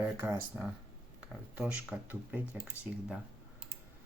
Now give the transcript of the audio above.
Прекрасно. Картошка тупить, як завжди.